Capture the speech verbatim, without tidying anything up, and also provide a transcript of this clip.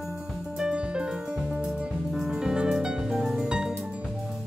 (no speech)